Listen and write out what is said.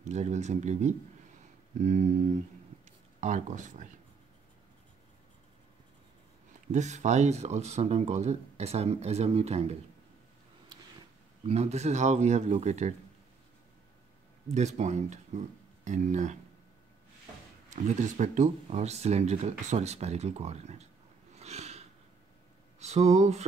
Z will simply be r cos phi. This phi is also sometimes called as azimuth angle. Now this is how we have located this point in with respect to our spherical coordinates. So